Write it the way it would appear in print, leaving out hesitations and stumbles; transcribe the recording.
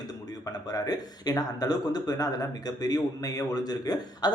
வந்து முடிவு பண்ண போறாரு. ஏன்னா அந்த அளவுக்கு வந்து பார்த்தீங்கன்னா, அதெல்லாம் மிகப்பெரிய உண்மையே ஒளிஞ்சிருக்கு. அது.